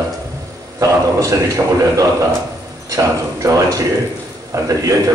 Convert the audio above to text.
ད་ང་དང་བློ་སེང་གེ་མཁན་པོ་ལས་ཐོག་དང་ཁྱེད་རང་ཚོ་འབྲེལ་བ་བྱེད་ད་ཡོད་དེ།